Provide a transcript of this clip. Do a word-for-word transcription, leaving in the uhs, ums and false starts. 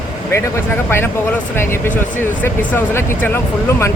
బయటకు వచ్చినాక పైన పొగలు వస్తున్నాయని చెప్పేసి వచ్చి చూస్తే పిస్ హౌస్లో కిచెన్లో ఫుల్ మంట.